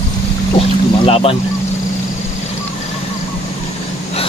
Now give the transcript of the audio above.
Oh, lumalaban.